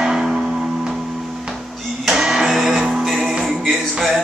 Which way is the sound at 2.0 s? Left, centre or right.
Centre.